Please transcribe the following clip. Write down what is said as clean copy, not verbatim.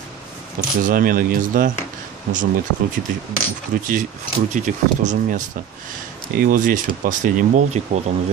После замены гнезда нужно будет вкрутить их в то же место. И вот здесь вот последний болтик, вот он.